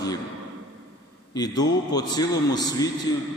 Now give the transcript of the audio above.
Іду по цілому світі.